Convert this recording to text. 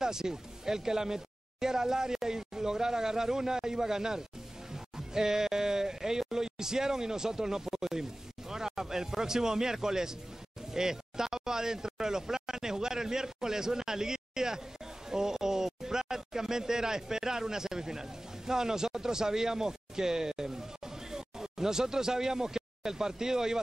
así. El que la metiera al área y lograra agarrar una iba a ganar. Ellos lo hicieron y nosotros no pudimos. Ahora, el próximo miércoles, ¿estaba dentro de los planes jugar el miércoles una liguilla o prácticamente era esperar una semifinal? No, nosotros sabíamos que el partido iba